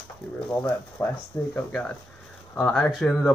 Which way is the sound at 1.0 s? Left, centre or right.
Left.